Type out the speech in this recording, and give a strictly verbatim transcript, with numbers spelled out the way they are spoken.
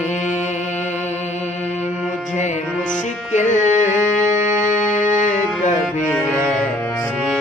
मुझे मुश्किल कभी ऐसी।